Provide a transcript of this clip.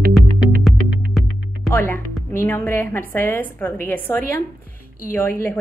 Hola, mi nombre es Mercedes Rodríguez Soria y hoy les voy